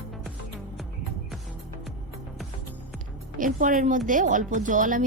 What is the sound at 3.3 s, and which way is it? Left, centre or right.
A woman's voice, right.